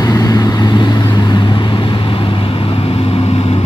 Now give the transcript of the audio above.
(no speech)